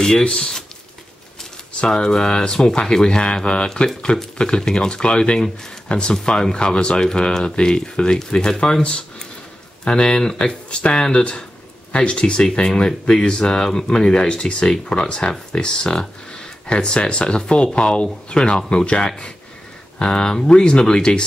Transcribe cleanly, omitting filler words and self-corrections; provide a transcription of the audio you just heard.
Use. So a small packet we have a clip for clipping it onto clothing, and some foam covers over for the headphones, and then a standard HTC thing. That these many of the HTC products have this headset. So it's a 4-pole, 3.5mm jack, reasonably decent.